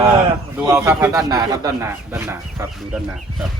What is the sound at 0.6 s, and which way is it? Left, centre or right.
A man's voice, centre.